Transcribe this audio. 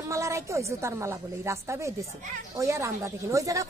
মালা রাখে ওই জুতার মালা বলে এই রাস্তা বেয়ে দিছে, ওই আর আমরা দেখিনি ওই জায়গা।